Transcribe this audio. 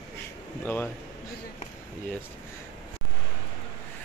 Давай. Есть.